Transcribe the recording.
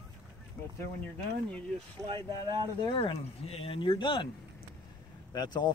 But then when you're done, you just slide that out of there and you're done. That's all.